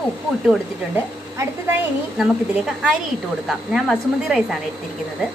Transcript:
ഉപ്പ് ഇട്ട് കൊടുത്തിട്ടുണ്ട്. അടുത്തതായി ഇനി നമുക്കിതിലേക്ക് അരി ഇട്ട് കൊടുക്കാം. ഞാൻ ബസുമതി റൈസാണ് എടുത്തിരിക്കുന്നത്.